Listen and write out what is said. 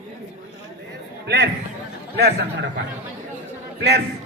Players players ಅಂತ ನೋಡಪ್ಪ, players.